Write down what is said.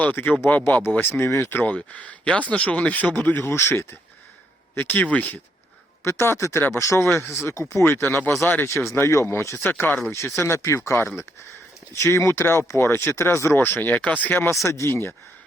Такі баобаби 8-метрові. Ясно, що вони все будуть глушити. Який вихід? Питати треба, що ви купуєте на базарі чи в знайомого, чи це карлик, чи це напівкарлик, чи йому треба опора, чи треба зрошення, яка схема садіння.